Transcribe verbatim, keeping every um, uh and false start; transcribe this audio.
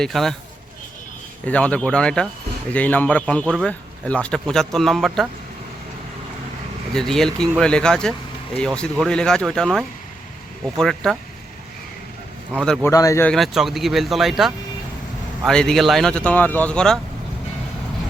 এখানে এই যে আমাদের গোডাউন এটা, এই যে এই নাম্বারে ফোন করবে, এই লাস্টে পঁচাত্তর নাম্বারটা, এই যে রিয়েল কিং বলে লেখা আছে, এই অসিত ঘড়ি লেখা আছে, ওইটা নয়, ওপরেরটা আমাদের গোডাউন। এই যে এখানে চকদিঘি বেলতলা এটা, আর এদিকে লাইন হচ্ছে তোমার দশ ঘোড়া।